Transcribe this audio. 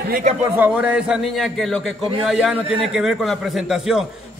Explica por favor a esa niña que lo que comió allá no tiene que ver con la presentación.